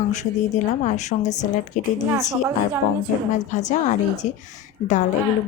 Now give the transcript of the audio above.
মাংস দিয়ে দিলাম, আর সঙ্গে স্যালাড কেটে দিয়েছি, আর পমফ্রেট মাছ ভাজা, আর এই যে ডাল, এগুলো।